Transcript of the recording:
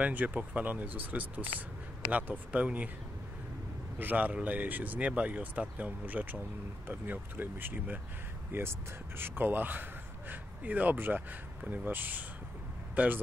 Będzie pochwalony Jezus Chrystus, lato w pełni, żar leje się z nieba i ostatnią rzeczą pewnie, o której myślimy, jest szkoła. I dobrze, ponieważ też